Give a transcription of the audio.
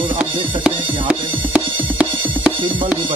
तो आप देख सकते हैं कि यहाँ पे सिंबल भी।